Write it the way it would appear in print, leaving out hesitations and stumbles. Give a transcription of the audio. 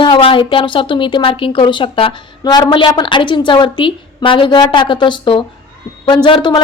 हवा आहे त्यानुसार तुम्ही इथे मार्किंग करू शकता. नॉर्मली आपण 2.5 इंचावरती मागे गळा टाकत असतो, पण जर तुम्हाला